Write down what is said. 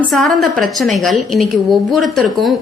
சார்ந்த பிரச்சனைகள் இன்னைக்கு ஒவ்வொருத்தருக்கும்.